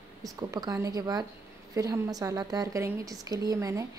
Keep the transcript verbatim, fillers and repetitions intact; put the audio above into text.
इसको पकाने के बाद फिर हम मसाला तैयार करेंगे, जिसके लिए मैंने।